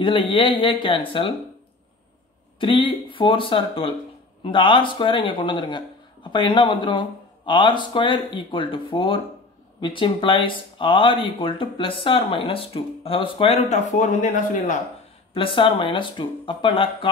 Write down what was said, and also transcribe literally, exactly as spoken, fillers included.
இதில் a a cancel three fours are twelve இந்த R ஸ்கொயரை இங்கே கொண்டு வந்துருங்க அப்போ என்ன வந்துடும் r square equal to four which implies r equal to plus or minus two அதாவது square root of four வந்து என்ன சொல்லிடலாம் plus R minus two அப்போ நான்.